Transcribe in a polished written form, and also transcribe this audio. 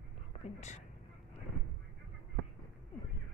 एक मिनट।